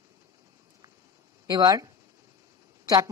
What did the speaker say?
এবার চাট।